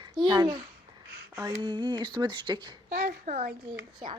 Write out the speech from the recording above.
Yine. Ay, üstüme düşecek. Ben söyleyeceğim.